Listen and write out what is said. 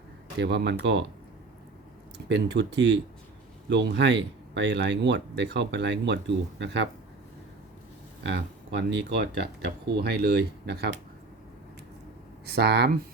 แต่ว่ามันก็ เป็นชุดที่ ลงให้ไปหลายงวดได้เข้าไปหลายงวดอยู่นะครับ วันนี้ก็จะจับคู่ให้เลยนะครับ 3